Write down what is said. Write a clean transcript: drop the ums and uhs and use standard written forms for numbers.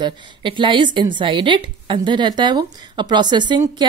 It lies inside it, अंदर रहता है वो। और प्रोसेसिंग क्या